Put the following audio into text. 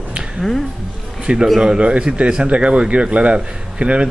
Sí, es interesante acá porque quiero aclarar. Generalmente